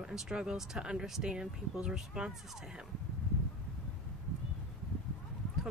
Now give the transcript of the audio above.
And struggles to understand people's responses to him.